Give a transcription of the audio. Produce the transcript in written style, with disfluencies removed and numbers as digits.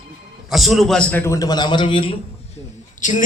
అసూలు బాసినటువంటి మన అమరవీరులు చింది.